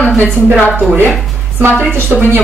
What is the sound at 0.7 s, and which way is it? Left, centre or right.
A woman's voice, right.